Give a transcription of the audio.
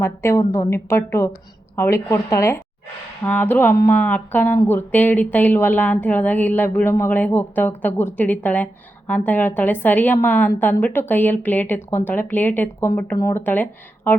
ಮತ್ತೆ ಒಂದು ನಿಪ್ಪಟ್ಟು ಅವಳಿಗೆ ಕೊಡ್ತಾಳೆ. ಆದರೂ ಅಮ್ಮ, ಅಕ್ಕ ನಾನು ಗುರ್ತೇ ಹಿಡಿತಾ ಇಲ್ವಲ್ಲ ಅಂತ ಹೇಳಿದಾಗ, ಇಲ್ಲ ಬಿಡು ಮಗಳೇ, ಹೋಗ್ತಾ ಹೋಗ್ತಾ ಗುರ್ತು ಹಿಡಿತಾಳೆ ಅಂತ ಹೇಳ್ತಾಳೆ. ಸರಿ ಅಮ್ಮ ಅಂತ ಅಂದ್ಬಿಟ್ಟು ಕೈಯಲ್ಲಿ ಪ್ಲೇಟ್ ಎತ್ಕೊತಾಳೆ. ಪ್ಲೇಟ್ ಎತ್ಕೊಂಡ್ಬಿಟ್ಟು ನೋಡ್ತಾಳೆ. ಅವಳು.